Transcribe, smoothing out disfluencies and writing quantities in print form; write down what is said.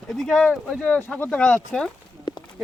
এদিকে ওই যে সাগর দেখা যাচ্ছে।